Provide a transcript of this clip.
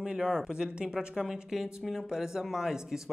melhor, pois ele tem praticamente 500 mAh a mais, que isso